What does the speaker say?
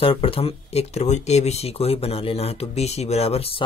सर्वप्रथम एक त्रिभुज ABC को ही बना लेना है। तो BC बराबर